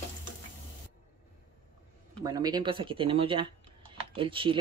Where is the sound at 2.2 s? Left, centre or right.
Centre.